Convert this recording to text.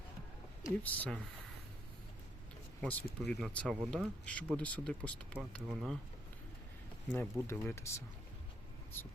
І все. Ось, відповідно, ця вода, що буде сюди поступати, вона не буде литися.